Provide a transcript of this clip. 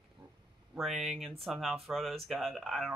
ring, and somehow Frodo's got, I don't